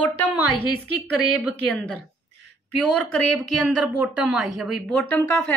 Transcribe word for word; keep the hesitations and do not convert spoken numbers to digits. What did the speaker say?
Bottom आई है इसकी crab के अंदर, प्योर क्रेब के अंदर बॉटम आई है भाई। बॉटम का।